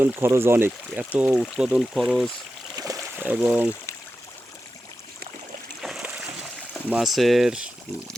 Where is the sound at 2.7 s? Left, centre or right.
Right.